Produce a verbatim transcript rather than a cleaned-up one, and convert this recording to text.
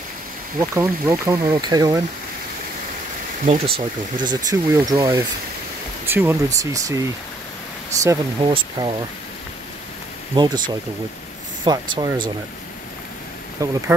Rokon, Rokon, R O K O N motorcycle, which is a two-wheel drive, two hundred c c, seven horsepower motorcycle with fat tires on it that will apparently